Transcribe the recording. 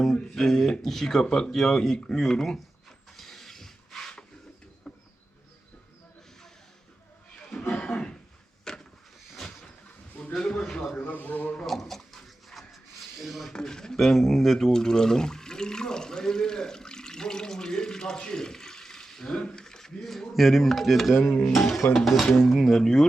Tencereye 2 kapak yağ ekliyorum. Bu deli başı ne yapıyorlar? Buralarda mı? Benzin de dolduralım. Yok, böyle vurdum buraya bir kaçıyor. He? Yarım litreden fazla benzin alıyor.